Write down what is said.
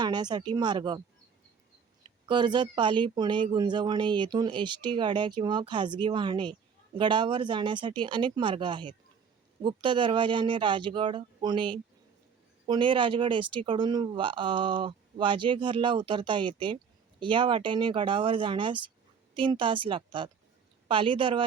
जाण्यासाठी मार्ग. कर्जत, पाली, पुणे, गुंजवणे येथून ST गाड्या किंवा खाजगी वाहने. गडावर जाण्यासाठी अनेक मार्ग आहेत. गुप्त दरवाजाने राजगड, पुणे. पुणे राजगड STकडून वाजेघरला उतरता येते. या वाटेने गडावर जाण्यास 3 तास लागतात. पाली दरवाजा.